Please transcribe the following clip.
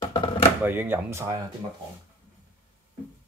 咁啊已經飲晒啦啲蜜糖。